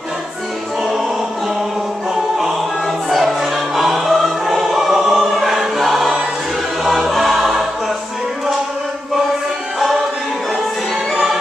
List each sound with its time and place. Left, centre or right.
2.1 s music: centre
6.8 s choir: centre